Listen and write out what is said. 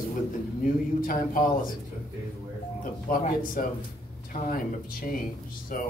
With the new UTime policy, the buckets of time have changed. So